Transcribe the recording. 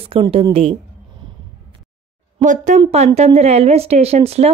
తీసుకుంటుంది. మొత్తం 19 రైల్వే స్టేషన్స్లో.